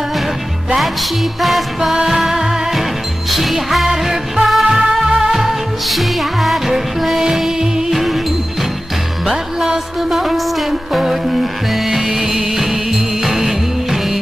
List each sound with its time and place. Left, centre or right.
1.4 s music: centre
9.2 s music: centre